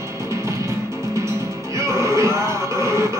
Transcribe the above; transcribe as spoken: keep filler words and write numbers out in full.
You win.